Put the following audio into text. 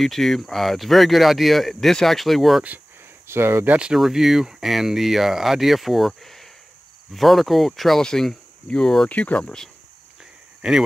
YouTube. It's a very good idea. This actually works. So that's the review and the idea for vertical trellising your cucumbers. Anyway.